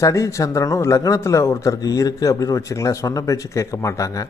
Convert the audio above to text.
சனி சந்திரனும் லக்னத்தில் ஒருத்தருக்கு இருக்குது அப்படின்னு வச்சுங்களேன், சொன்ன பேச்சு கேட்க மாட்டாங்க.